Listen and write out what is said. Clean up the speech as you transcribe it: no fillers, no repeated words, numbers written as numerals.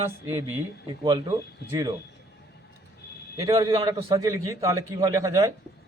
A B equal to 0। এটা যদি আমরা একটু সাজিয়ে লিখি, তাহলে কীভাবে লেখা যায়?